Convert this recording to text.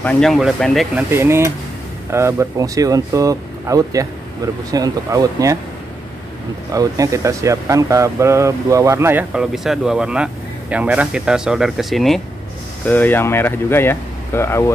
Panjang boleh pendek. Nanti ini berfungsi untuk out ya, berfungsi untuk outnya. Untuk outnya kita siapkan kabel dua warna ya, kalau bisa dua warna. Yang merah kita solder ke sini, ke yang merah juga ya, ke out.